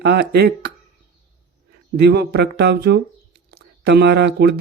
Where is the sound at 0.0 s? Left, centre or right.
Right.